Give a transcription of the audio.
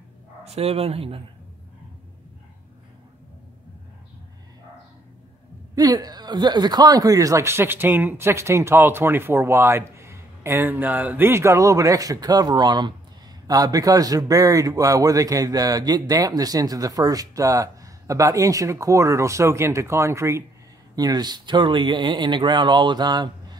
7, 8, 9. The concrete is like 16 tall, 24 wide, and these got a little bit extra cover on them because they're buried where they can get dampness into the first about inch and a quarter. It'll soak into concrete. You know, it's totally in the ground all the time.